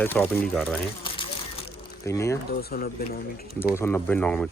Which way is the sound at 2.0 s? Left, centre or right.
Centre.